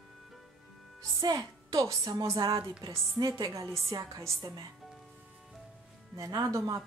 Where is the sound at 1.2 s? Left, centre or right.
Right.